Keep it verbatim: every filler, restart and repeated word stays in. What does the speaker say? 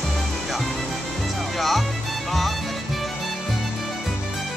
Ja. Ja, maar als je...